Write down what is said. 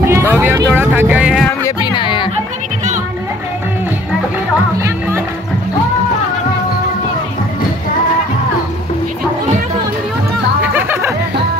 तो अभी हम थोड़ा थक गए हैं, हम ये पीने आए हैं।